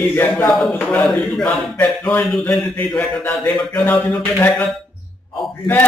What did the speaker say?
Brasil, do Padre Petrônio 206 do Recanto das Emas, canal Sinuquinha do Recanto. Ao vivo.